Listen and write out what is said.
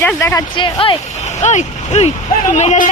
মেজাজ দেখাচ্ছে, ওই ওই ওই মেজাজ।